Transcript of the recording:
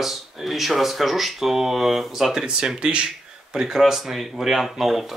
Еще раз скажу, что за 37 тысяч прекрасный вариант ноута.